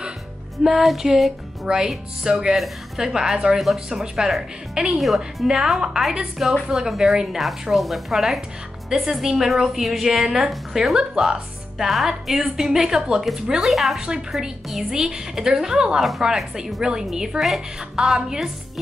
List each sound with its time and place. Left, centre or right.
0.7 s music: centre
1.7 s a woman's voice: centre
4.9 s music: centre
5.5 s a woman's voice: centre
6.9 s music: centre
8.9 s a woman's voice: centre
13.5 s music: centre
13.9 s a woman's voice: centre
14.3 s a woman's voice: centre